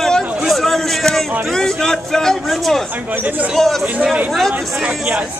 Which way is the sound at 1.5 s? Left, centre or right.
Centre.